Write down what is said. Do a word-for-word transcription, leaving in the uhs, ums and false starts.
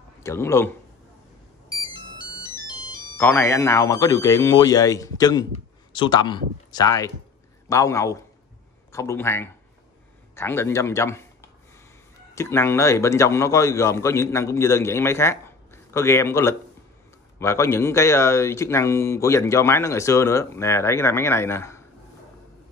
Chuẩn luôn. Con này anh nào mà có điều kiện mua về chân sưu tầm xài bao ngầu, không đụng hàng, khẳng định trăm phần trăm. Chức năng nó thì bên trong nó có gồm có những chức năng cũng như đơn giản như máy khác, có game, có lịch và có những cái uh, chức năng của dành cho máy nó ngày xưa nữa nè. Đấy, cái này mấy cái này nè.